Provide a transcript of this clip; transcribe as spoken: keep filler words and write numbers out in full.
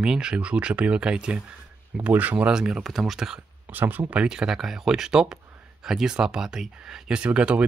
Меньше, и уж лучше привыкайте к большему размеру, потому что у Samsung политика такая: хочешь топ, ходи с лопатой. Если вы готовы.